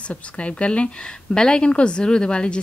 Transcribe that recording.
Subscribe कर लें, bell icon को ज़रूर दबा लें।